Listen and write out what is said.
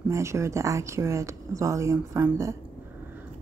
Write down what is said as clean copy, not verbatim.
Measure the accurate volume from the